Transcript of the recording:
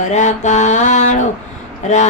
કાળો.